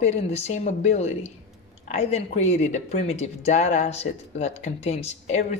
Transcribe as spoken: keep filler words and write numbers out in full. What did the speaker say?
In the same ability. I then created a primitive data asset that contains everything.